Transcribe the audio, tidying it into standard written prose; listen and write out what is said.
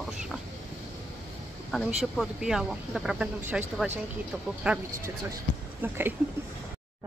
Boże. Ale mi się poodbijało. Dobra, będę musiała iść do łazienki i to poprawić czy coś. Okej.